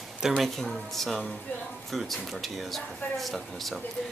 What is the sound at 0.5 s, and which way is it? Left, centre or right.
Speech, centre.